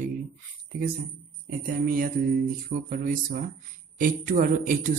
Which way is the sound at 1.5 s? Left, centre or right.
Right.